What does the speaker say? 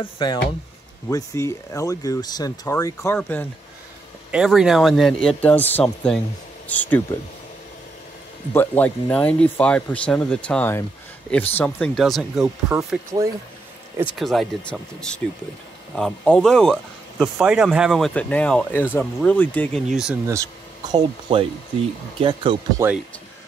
Found with the Elegoo Centauri Carbon, every now and then it does something stupid. But like 95% of the time, if something doesn't go perfectly, it's because I did something stupid. Although the fight I'm having with it now is I'm really digging using this cold plate, the Gecko plate.